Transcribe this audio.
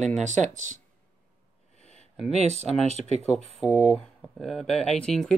In their sets. And this I managed to pick up for about 18 quid.